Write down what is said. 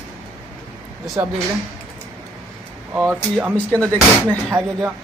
जैसे आप देख रहे हैं। और फिर हम इसके अंदर देखते हैं इसमें है क्या क्या।